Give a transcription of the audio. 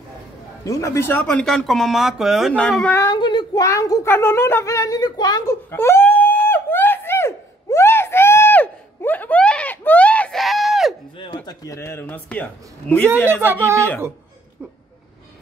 Ni unabisha hapa nikani kwa mama yako wewe nani? Mama yangu ni kwangu. Kanono unafanya nini kwangu? Mwizi! Mwizi! Mwizi! Mzee wacha kierere, unasikia? Mwizi anaweza jibia.